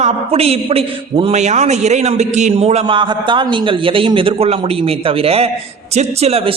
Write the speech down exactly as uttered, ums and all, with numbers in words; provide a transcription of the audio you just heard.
அப்படி இப்படி. உண்மையான இறை நம்பிக்கையின் மூலமாகத்தான் நீங்கள் எதையும் எதிர்கொள்ள முடியுமே தவிர சிற்சில.